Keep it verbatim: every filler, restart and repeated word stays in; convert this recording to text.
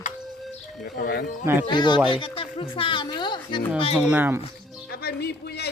นายปีบ่ไหว ก็จะปรึกษาเนอะ เออห้องน้ำ เอาไปมีผู้ใหญ่